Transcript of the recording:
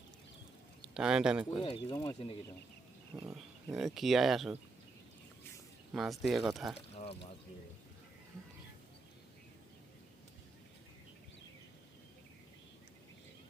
টানে টানে কই। কি জমা হয়েছে নাকি? কি আয় আসুক, মাছ দিয়ে কথা। হ্যাঁ, মাছ দিয়ে।